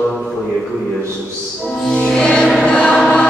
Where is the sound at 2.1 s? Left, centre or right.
Centre.